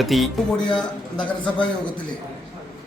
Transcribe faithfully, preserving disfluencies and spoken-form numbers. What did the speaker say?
കൂടിയ നഗരസഭാ യോഗത്തിൽ.